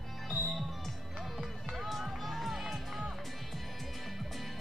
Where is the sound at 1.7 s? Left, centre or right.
Centre.